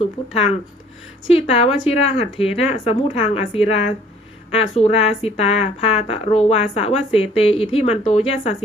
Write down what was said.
Buddhaṃ. Jitā vajirahatthena samuddaṃ asurā sitā, bhātaro vāsavassete iddhimanto yasassino.